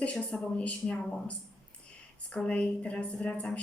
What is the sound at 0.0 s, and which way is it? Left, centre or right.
A woman's voice, centre.